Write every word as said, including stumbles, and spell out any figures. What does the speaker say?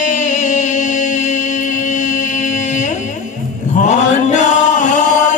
ଧନ୍ୟ।